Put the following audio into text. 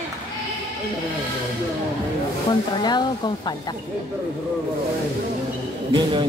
Controlado con falta. Bien.